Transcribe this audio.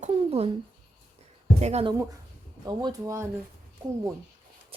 콩분. 제가 너무 너무 좋아하는 콩분.